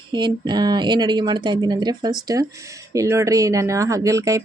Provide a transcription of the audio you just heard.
ಏನು ಅಡುಗೆ ಮಾಡ್ತಾಯಿದ್ದೀನಿ ಅಂದರೆ, ಫಸ್ಟ್ ಇಲ್ಲಿ ನೋಡ್ರಿ, ನಾನು ಹಾಗಲಕಾಯಿ.